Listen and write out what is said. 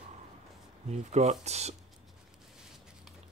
You've got